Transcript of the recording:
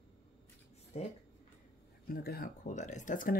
stick. Look at how cool that is. That's gonna